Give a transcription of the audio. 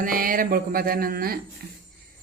നേരം വെളുക്കുമ്പോൾ തന്നെ ഒന്ന്.